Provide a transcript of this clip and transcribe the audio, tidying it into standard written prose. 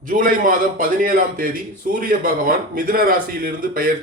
ஜூலை மாதம் 17ஆம் தேதி சூரிய பகவான் மிதுன ராசியிலிருந்து பெயர்ச்சி.